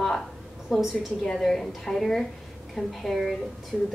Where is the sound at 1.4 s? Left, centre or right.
Centre.